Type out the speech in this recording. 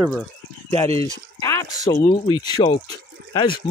River that is absolutely choked, as